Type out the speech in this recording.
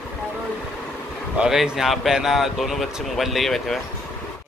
और गाइस यहाँ पे है ना दोनों बच्चे मोबाइल लेके बैठे हुए हैं।